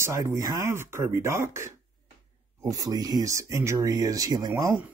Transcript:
Side we have Kirby Dach. Hopefully his injury is healing well.